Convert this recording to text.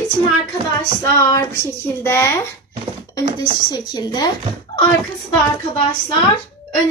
İçim arkadaşlar bu şekilde. Önü de şu şekilde. Arkası da arkadaşlar.